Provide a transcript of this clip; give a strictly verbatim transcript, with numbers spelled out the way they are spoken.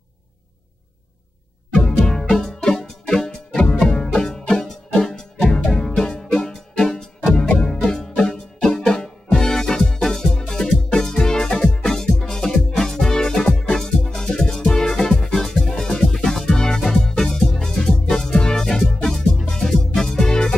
(no speech)